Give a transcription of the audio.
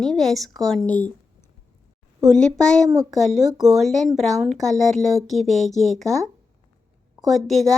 వేసుకోండి. ఉల్లిపాయ ముక్కలు గోల్డెన్ బ్రౌన్ కలర్లోకి వేగాక కొద్దిగా.